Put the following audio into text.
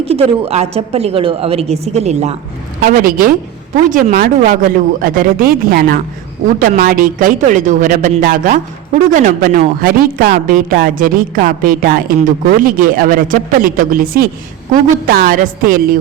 ಹುಡುಕಿದರೂ ಆ ಚಪ್ಪಲಿಗಳು ಅವರಿಗೆ ಸಿಗಲಿಲ್ಲ. ಅವರಿಗೆ ಪೂಜೆ ಮಾಡುವಾಗಲೂ ಅದರದೇ ಧ್ಯಾನ. ಊಟ ಮಾಡಿ ಕೈ ತೊಳೆದು ಹೊರಬಂದಾಗ ಹುಡುಗನೊಬ್ಬನು ಹರೀಕಾ ಬೇಟಾ ಜರೀಕಾ ಪೇಟ ಎಂದು ಕೋಲಿಗೆ ಅವರ ಚಪ್ಪಲಿ ತಗುಲಿಸಿ ಕೂಗುತ್ತಾ ರಸ್ತೆಯಲ್ಲಿ.